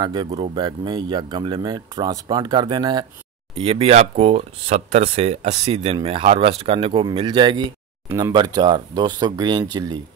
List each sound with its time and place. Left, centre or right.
0.0 s speech: centre